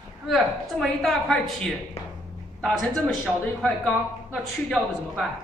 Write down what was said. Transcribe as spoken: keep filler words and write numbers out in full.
对不对？这么一大块铁，打成这么小的一块钢，那去掉的怎么办？